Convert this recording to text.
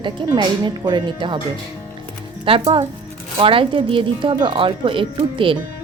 এটাকে ম্যারিনেট করে নিতে হবে। তারপর কড়াইতে দিয়ে দিতে হবে অল্প একটু তেল।